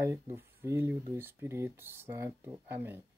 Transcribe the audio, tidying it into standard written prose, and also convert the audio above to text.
Do Filho e do Espírito Santo. Amém.